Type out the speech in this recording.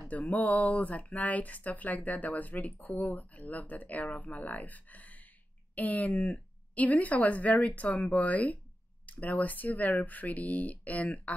The malls at night, stuff like that. That was really cool. I love that era of my life. And even if I was very tomboy, but I was still very pretty, and I